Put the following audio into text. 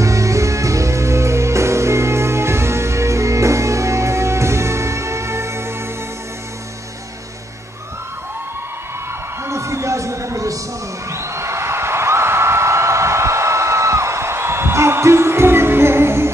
I don't know if you guys remember this song. I'll do anything.